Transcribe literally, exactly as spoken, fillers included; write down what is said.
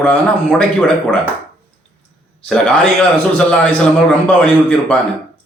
கூடாதுன்னா முடக்கி விடக்கூடாது. சில காரியங்களை ரசூல் ஸல்லல்லாஹு அலைஹி வஸல்லம் ரொம்ப வலியுறுத்தி இருப்பாங்க.